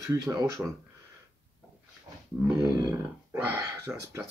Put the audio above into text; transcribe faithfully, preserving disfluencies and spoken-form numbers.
Fühlchen auch schon. Da ist Platz.